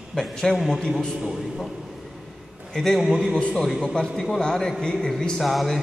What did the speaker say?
Beh, c'è un motivo storico, ed è un motivo storico particolare che risale